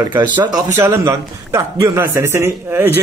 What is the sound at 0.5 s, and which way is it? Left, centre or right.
Speech, right.